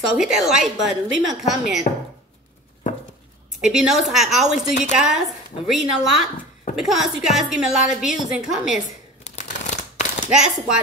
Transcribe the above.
So hit that like button. Leave me a comment. If you notice, I always do, you guys. I'm reading a lot because you guys give me a lot of views and comments. That's why.